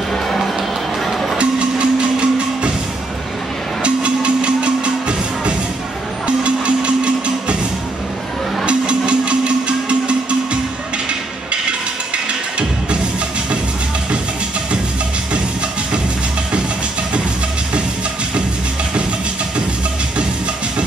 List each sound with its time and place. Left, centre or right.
1.4 s music: right
3.8 s music: right
8.6 s a sound: right
12.3 s music: right